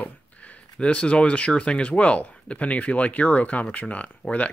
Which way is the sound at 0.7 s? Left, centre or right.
Centre.